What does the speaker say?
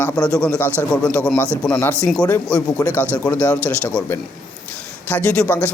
আপনারা যখন কালচার করবেন তখন মাছের পোনা নার্সিং করে ওই পুকুরে কালচার করে দেওয়ার চেষ্টা করবেন। থাই জাতীয় পাঙ্গাস।